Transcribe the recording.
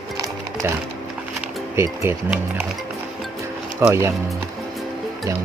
จาก เพจหนึ่งนะครับ ก็ยัง